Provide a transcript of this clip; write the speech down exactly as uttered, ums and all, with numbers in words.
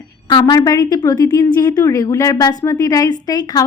আমার বাড়িতে প্রতিদিন যেহেতু রেগুলার বাসমতি রাইসটাই খাওয়া।